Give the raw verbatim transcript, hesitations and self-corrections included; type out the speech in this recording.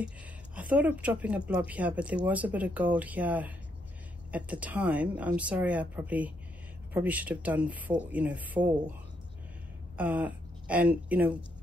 I thought of dropping a blob here, but there was a bit of gold here at the time. I'm sorry, I probably probably should have done four, you know, four. Uh, and, you know,